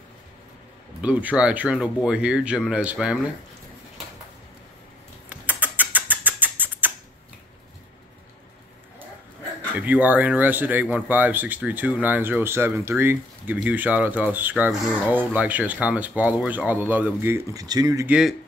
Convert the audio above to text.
Blue Tri-Trindle boy here, Jimenez family. If you are interested, 815-632-9073. Give a huge shout out to all subscribers, new and old. Like, shares, comments, followers, all the love that we get and continue to get.